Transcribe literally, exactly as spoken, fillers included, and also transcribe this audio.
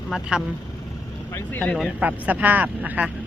มาทำถนนปรับสภาพนะคะ